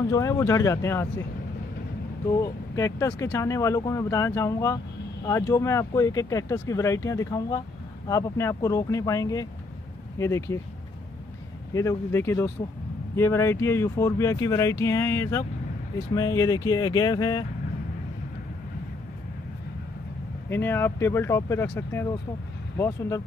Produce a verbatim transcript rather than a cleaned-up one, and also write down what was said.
जो है वो झड़ जाते हैं हाथ से। तो कैक्टस के चाहने वालों को मैं बताना चाहूँगा, आज जो मैं आपको एक एक कैक्टस की वैरायटियाँ दिखाऊंगा आप अपने आप को रोक नहीं पाएंगे। ये देखिए, ये देखिए दोस्तों, ये वैरायटी है यूफोरबिया की वैरायटी है ये सब। इसमें ये देखिए एगेव है, इन्हें आप टेबल टॉप पे रख सकते हैं दोस्तों, बहुत सुंदर।